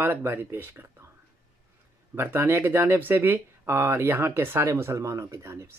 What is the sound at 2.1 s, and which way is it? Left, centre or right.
Speech, right.